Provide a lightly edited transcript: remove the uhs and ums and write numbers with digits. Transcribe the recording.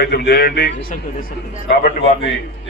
చేయండి. కాబట్టి వారిని.